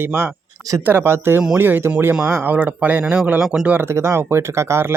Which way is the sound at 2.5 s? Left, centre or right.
Right.